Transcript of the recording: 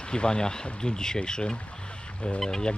Poszukiwania w dniu dzisiejszym. Jak